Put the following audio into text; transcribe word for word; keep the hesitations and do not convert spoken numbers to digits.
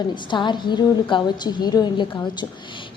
Star హీరోలు కావచ్చు, హీరోయిన్లు కావచ్చు.